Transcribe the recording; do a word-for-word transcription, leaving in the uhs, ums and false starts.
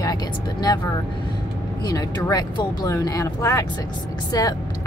Jackets, but never, you know, direct full-blown anaphylaxis, except